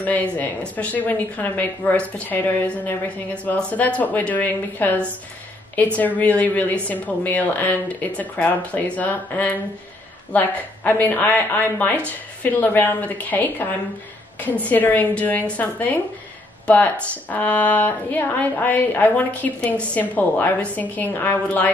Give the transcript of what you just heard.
Amazing, especially when you kind of make roast potatoes and everything as well. So that's what we're doing because it's a really, really simple meal and it's a crowd pleaser. And like, I mean, I might fiddle around with a cake. I'm considering doing something, but yeah, I want to keep things simple. I was thinking I would like